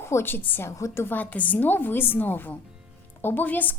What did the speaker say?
Хочеться готувати знову і знову. Обов'язково.